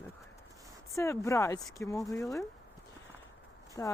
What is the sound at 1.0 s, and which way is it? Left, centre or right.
Speech, centre.